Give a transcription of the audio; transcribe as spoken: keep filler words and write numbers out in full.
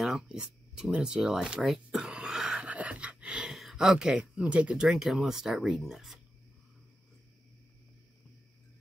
know, just two minutes of your life, right? Okay, let me take a drink and I'm gonna start reading this.